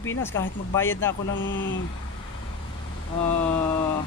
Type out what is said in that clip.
Pilipinas, kahit magbayad na ako ng